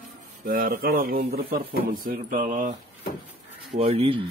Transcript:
വേറെ കളറിനൊന്നും പെർഫോമൻസ് കിട്ടാനുള്ള വഴിയില്ല.